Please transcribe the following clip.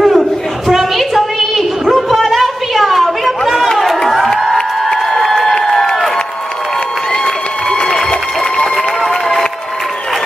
From Italy, Gruppo Alafia. Big applause!